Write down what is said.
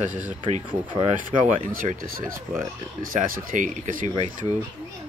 This is a pretty cool card. I forgot what insert this is, but it's acetate. You can see right through.